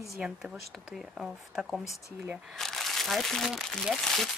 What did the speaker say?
Презенты, вот что-то в таком стиле. Поэтому я теперь